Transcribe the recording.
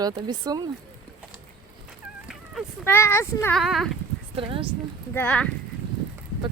Що, тобі сумно? Страшно. Страшно? Да.